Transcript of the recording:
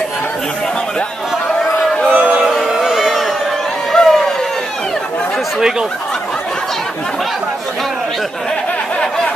Is this legal?